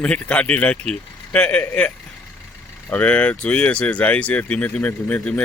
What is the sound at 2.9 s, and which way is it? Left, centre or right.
Speech, centre.